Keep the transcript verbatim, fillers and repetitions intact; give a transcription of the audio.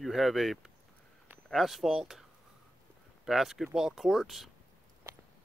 You have a asphalt basketball courts.